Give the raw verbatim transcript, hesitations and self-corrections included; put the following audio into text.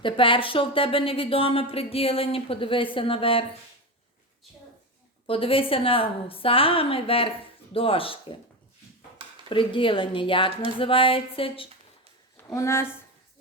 Тепер що в тебе невідоме при діленні? Подивися наверх. Подивися на самий верх дошки. При діленні як називається ч- у нас?